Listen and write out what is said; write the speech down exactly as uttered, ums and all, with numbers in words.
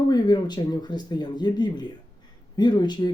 Основою віровчення у християн є Біблія. Віруючі,